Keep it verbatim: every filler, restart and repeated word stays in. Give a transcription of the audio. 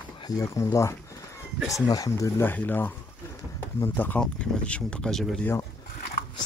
حياكم الله. وصلنا الحمد لله إلى منطقة كما تشوفوا، منطقة جبلية.